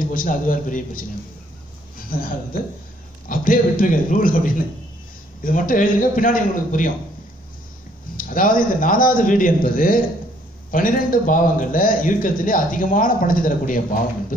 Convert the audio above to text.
போச்சுன்னா அது வேறு பெரிய பிரச்சனை. அது வந்து அப்படியே விட்டுருங்க ரூல் அப்படின்னு. இது மட்டும் எழுதுங்க, பின்னாடி உங்களுக்கு புரியும். அதாவது இந்த நாலாவது வீடு என்பது 12 பாவங்களில் இருக்கத்திலே அதிகமான பணத்தை தரக்கூடிய பாவம் என்பது.